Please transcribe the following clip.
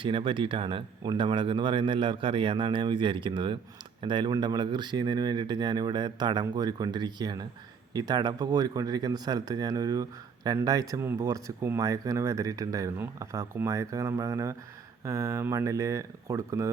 കൃഷിനെ പറ്റിയിട്ടാണ്. ഉണ്ടമുളക് എന്ന് പറയുന്നത് എല്ലാവർക്കും അറിയാമെന്നാണ് ഞാൻ വിചാരിക്കുന്നത്. എന്തായാലും ഉണ്ടമുളക് കൃഷി ചെയ്യുന്നതിന് വേണ്ടിയിട്ട് ഞാനിവിടെ തടം കോരിക്കൊണ്ടിരിക്കുകയാണ്. ഈ തടം ഇപ്പോൾ കോരിക്കൊണ്ടിരിക്കുന്ന സ്ഥലത്ത് ഞാനൊരു രണ്ടാഴ്ച മുമ്പ് കുറച്ച് കുമ്മായൊക്കെ ഇങ്ങനെ വിതറിയിട്ടുണ്ടായിരുന്നു. അപ്പോൾ ആ കുമ്മായൊക്കെ നമ്മളങ്ങനെ മണ്ണിൽ കൊടുക്കുന്നത്.